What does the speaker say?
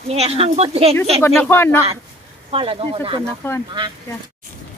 แย่ฮังมดแดง อยู่สกลนครเนาะ พอแล้วเนาะ อยู่สกลนคร มา จ้ะ